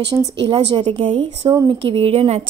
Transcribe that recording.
ఇలా జరిగాయి. సో మీకు ఈ వీడియో నచ్చి